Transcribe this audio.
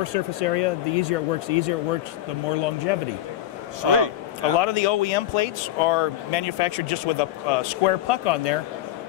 Surface area, the easier it works, the easier it works, the more longevity. Sweet. A lot of the OEM plates are manufactured just with a square puck on there.